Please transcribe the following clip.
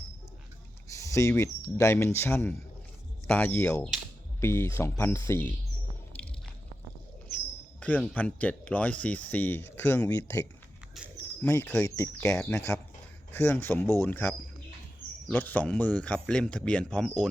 Civic Dimension ตาเหี่ยว ปี 2004 เครื่อง 1,700 ซีซี เครื่อง VTEC ไม่เคยติดแก๊สนะครับ เครื่องสมบูรณ์ครับ รถสองมือครับ เล่มทะเบียนพร้อมโอน